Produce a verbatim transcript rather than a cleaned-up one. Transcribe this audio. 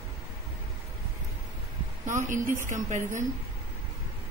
Now in this comparison,